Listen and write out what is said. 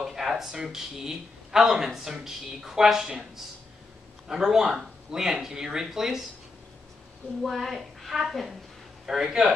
At some key elements, some key questions. Number one, Leanne, can you read, please? What happened? Very good.